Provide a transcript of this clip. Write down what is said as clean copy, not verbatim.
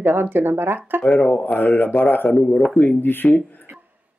Davanti a una baracca. Ero alla baracca numero 15.